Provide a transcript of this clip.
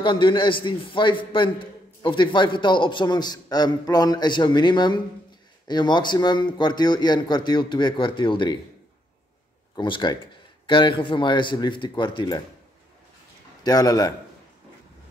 Kan doen is die 5 punt of die 5 getal opsommings plan is jou minimum en jou maksimum, kwartiel 1, kwartiel 2, kwartiel 3. Kom ons kyk. Kry gou vir my asseblief die kwartiele. Tel hulle.